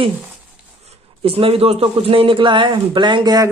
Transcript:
इसमें भी दोस्तों कुछ नहीं निकला है, ब्लैंक है।